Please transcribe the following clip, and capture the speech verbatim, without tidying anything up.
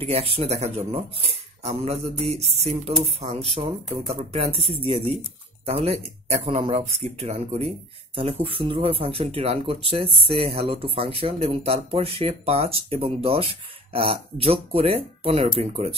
অ্যাকশনে দেখার জন্য আমরা যদি সিম্পল ফাংশন এবং তারপর প্যারেন্থেসিস দিয়ে দিই, তাহলে এখন আমরা স্ক্রিপ্টটি রান করি, তাহলে খুব সুন্দরভাবে ফাংশনটি রান করছে, সে hello to function, এবং তারপর সে পাঁচ এবং দশ যোগ করে পনেরো প্রিন্ট করেছে।